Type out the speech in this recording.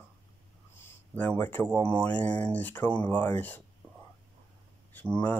Then wake up one morning and there's coronavirus. It's mad.